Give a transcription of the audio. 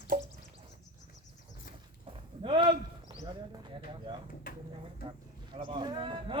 หนึ่ง เดี๋ยว เดี๋ยว เดี๋ยว ยังไม่ตัด